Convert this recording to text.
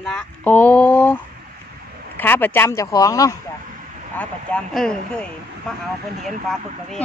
ละ โอ้ ขาประจำเจ้าของเนาะ จ้ะ ขาประจำ เออ เพิ่นเคยมาเอา เพิ่นเห็นผักเพิ่นก็แว